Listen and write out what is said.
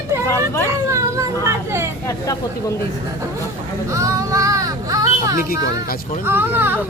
একটা প্রতিবন্ধী। আপনি কি করেন, কাজ করেন?